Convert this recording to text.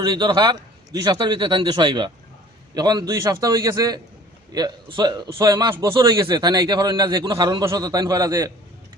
দরকার, 2 সপ্তাহের ভিতরে তাই দেশ আইবা। এখন 2 সপ্তাহ হয়ে গেছে, 6 মাস বছর হয়ে গেছে, তাই আইতে পারেন না। যে কোনো কারণবশত তাই হয় যে।